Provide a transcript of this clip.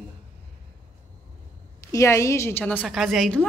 E aí, gente, a nossa casa é aí do lado.